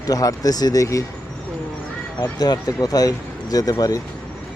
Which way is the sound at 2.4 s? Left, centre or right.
Left.